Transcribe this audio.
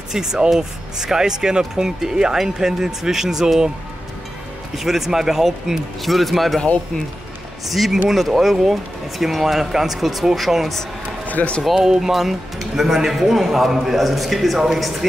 Sich auf skyscanner.de einpendeln zwischen so, ich würde jetzt mal behaupten, 700 Euro. Jetzt gehen wir mal noch ganz kurz hoch, schauen uns das Restaurant oben an. Wenn man eine Wohnung haben will, also es gibt jetzt auch extrem